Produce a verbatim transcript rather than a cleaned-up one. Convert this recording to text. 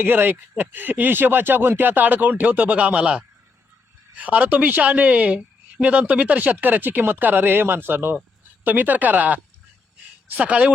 गिराईक हिशेबाच्या गुंत्यात अडकवून ठेवतं बघा आम्हाला. अरे तुम्ही शाने, निदान तुम्ही तर शेतकऱ्याची किंमत करा रे माणसानो, तुम्ही तर करा. सकाळी.